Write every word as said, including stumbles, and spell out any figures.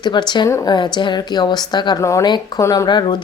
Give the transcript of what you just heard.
দেখতে পাচ্ছেন চেহারার কি অবস্থা, কারণ অনেকক্ষণ আমরা রোদ।